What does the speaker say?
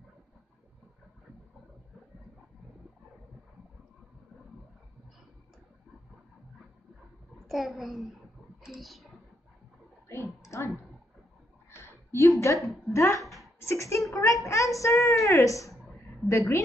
7. Okay, done. You've got the 16 correct answers. The green